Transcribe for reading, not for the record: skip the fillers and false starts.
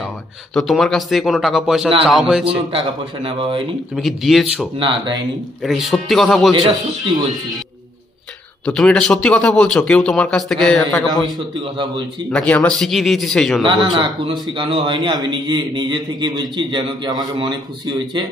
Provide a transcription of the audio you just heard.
হয়। তো তোমার কাছ থেকে কোনো টাকা পয়সা চাওয়া হয়েছে? কোনো টাকা পয়সা নেওয়া হয়নি। তুমি কি দিয়েছো? না, দেয়নি। এটা কি সত্যি কথা বলছো? এটা সত্যি বলছি। তো তুমি এটা সত্যি কথা বলছো? কেউ তোমার কাছ থেকে টাকা পয়সা? সত্যি কথা বলছি। নাকি আমরা শিখিয়ে দিয়েছি সেই জন্য বলছো? না, কোনো শেখানো হয়নি, আমি নিজে নিজে থেকে বলছি, যেন কি আমাকে মনে খুশি হয়েছে।